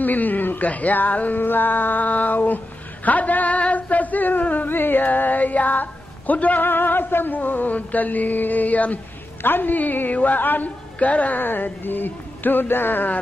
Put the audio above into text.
منك يا الله. خدست سري يا قدوس متليا عني وعن كرادي تدار.